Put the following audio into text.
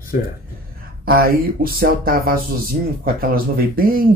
Certo. Aí o céu tava azulzinho, com aquelas nuvens bem